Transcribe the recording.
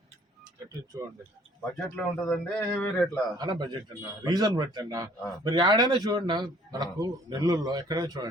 కట్టి చూడండి. బడ్జెట్ లో ఉంటుందండి, హెవీ రేట్లా? అన్న, బడ్జెట్ అన్న, రీజన్ బట్టి అన్న. మీరు ఏడైనా చూడండి అన్న, మనకు నెల్లూరులో ఎక్కడైనా చూడండి.